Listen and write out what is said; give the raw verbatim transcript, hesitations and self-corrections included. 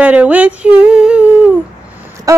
Better with you.